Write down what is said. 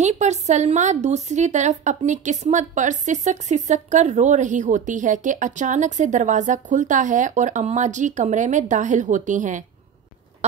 वहीं पर सलमा दूसरी तरफ अपनी किस्मत पर सिसक सिसक कर रो रही होती है कि अचानक से दरवाज़ा खुलता है और अम्मा जी कमरे में दाखिल होती हैं।